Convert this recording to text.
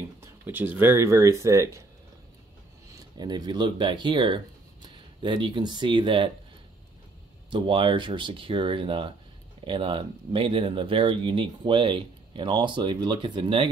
Which is very, very thick. And if you look back here, then you can see that the wires are secured and made it in a very unique way. And also, if you look at the